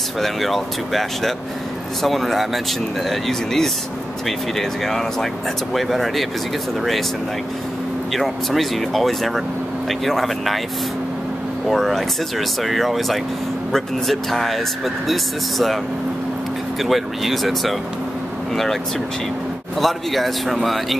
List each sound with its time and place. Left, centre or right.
0.2 s speech: centre
8.1 s speech: centre
11.7 s speech: centre
16.8 s speech: centre
19.8 s speech: centre